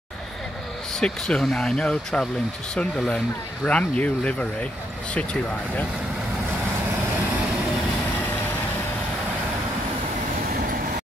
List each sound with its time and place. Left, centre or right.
0.9 s speech: centre